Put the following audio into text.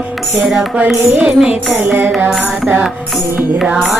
చెరపలేమి తలరాత. ఈ.